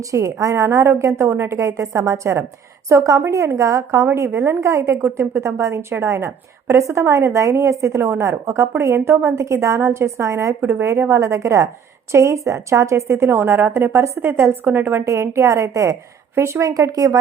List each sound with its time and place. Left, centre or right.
0.0 s a woman's voice: right
15.0 s a woman's voice: right